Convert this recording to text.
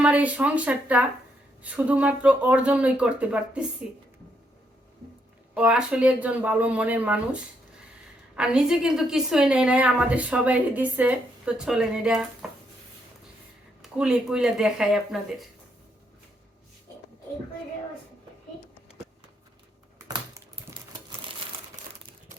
আমার এই সংসারটা শুধুমাত্র ওর জন্যই করতে পারতেছি। ও আসলে একজন ভালো মনের মানুষ, আর নিজে কিন্তু কিছুই নেই নাই, আমাদের সবাই দিছে। তো চলেন এটা কুলি কুইলা দেখাই আপনাদের।